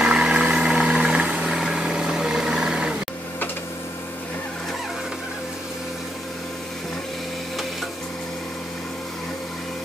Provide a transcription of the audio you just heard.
(no speech)